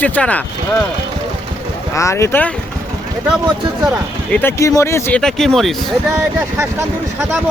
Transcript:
চারা। হ্যাঁ। আর এটা? এটা মরিচের চারা। এটা কি মরিচ? এটা কি মরিচ? এটা শ্বাসকান্দুরি সাদা।